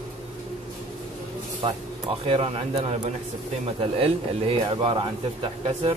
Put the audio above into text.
طيب وأخيرا عندنا نبغى نحسب قيمة ال L اللي هي عبارة عن تفتح كسر.